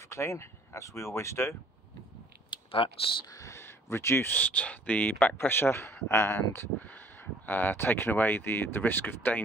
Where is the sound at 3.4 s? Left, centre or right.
Left.